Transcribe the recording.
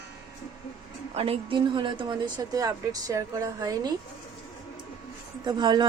অনেক দিন হলো তোমাদের সাথে আপডেট শেয়ার করা হয়নি, তো ভাবলাম।